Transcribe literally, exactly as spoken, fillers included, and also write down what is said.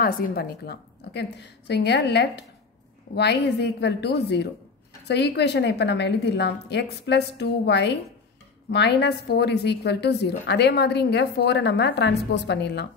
Assume பண்ணிக்கலாம். Okay, so இங்கே let y is equal to zero. So ஈக்குவேஷனை இப்போ நம்ம எழுதிடலாம். X plus two y minus four is equal to zero. அதே மாதிரி இங்கே ஃபோரை நம்ம டிரான்ஸ்போஸ் பண்ணிடலாம்.